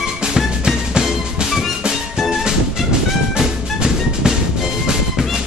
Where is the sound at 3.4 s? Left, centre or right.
Centre.